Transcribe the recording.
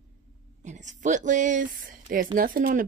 And it's footless. There's nothing on the